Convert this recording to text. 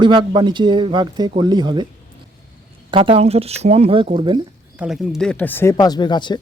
ভাগ বা নিচে ভাগ থেকে করলেই হবে। কাটা অংশটা সমানভাবে করবেন, তাহলে কিন্তু একটা শেপ আসবে গাছে।